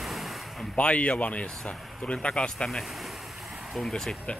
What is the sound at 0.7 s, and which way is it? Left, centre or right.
Speech, left.